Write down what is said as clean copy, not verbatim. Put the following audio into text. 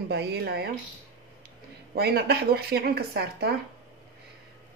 Baa yeelaya, waa inaad dhexda wax fiican ka saartaa.